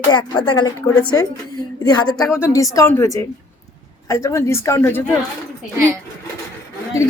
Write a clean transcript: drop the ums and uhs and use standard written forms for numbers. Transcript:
এটা এক পাতা কালেক্ট করেছে দিদি, 1000 টাকা মতন ডিসকাউন্ট হয়েছে, 1000 টাকা মতন ডিসকাউন্ট হয়েছে তো। তুমি।